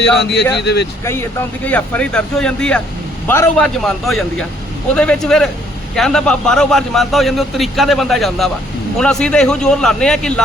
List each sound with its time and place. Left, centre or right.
0.2 s speech: left
1.0 s a man's voice: centre